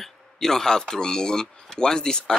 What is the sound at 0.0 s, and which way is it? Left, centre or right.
Speech, centre.